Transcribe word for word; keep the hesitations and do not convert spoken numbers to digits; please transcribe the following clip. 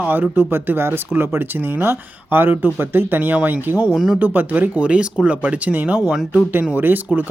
ஆறு டு பத்து வேறு ஸ்கூலில் படிச்சிருந்தீங்கன்னா ஆறு டு பத்து தனியாக வாங்கிக்கோங்க. ஒன்று டு பத்து வரைக்கும் ஒரே ஸ்கூலில் படிச்சிருந்தீங்கன்னா one to ten ஒரே ஸ்கூலுக்கு.